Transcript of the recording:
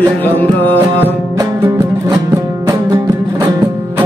غم را.